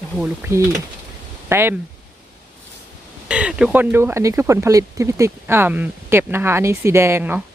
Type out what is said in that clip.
โอ้โหลูกพี่ เต็ม ทุกคนดู อันนี้คือผลผลิตที่พี่ติ๊กเก็บนะคะ อันนี้สีแดงเนาะ